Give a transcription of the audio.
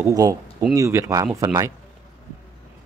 Google cũng như Việt hóa một phần máy.